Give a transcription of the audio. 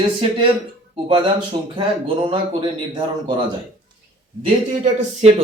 সেটের উপাদান সংখ্যা গণনা করে নির্ধারণ করা যায়। যেহেতু এটা একটা সেট।